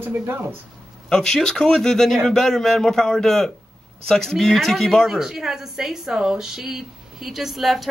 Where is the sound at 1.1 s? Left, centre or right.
Centre.